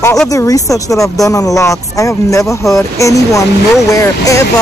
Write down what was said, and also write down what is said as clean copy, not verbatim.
All of the research that I've done on locks, I have never heard anyone nowhere ever